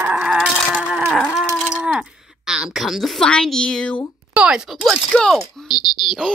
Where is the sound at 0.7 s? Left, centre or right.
Right.